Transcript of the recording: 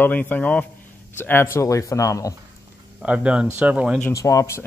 Anything off. It's absolutely phenomenal. I've done several engine swaps.